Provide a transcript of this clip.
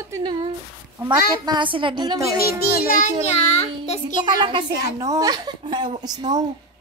Tinan mo. Umakyat na nga sila dito eh. Dinidila niya. Tapos Dito ka lang kasi ano, snow.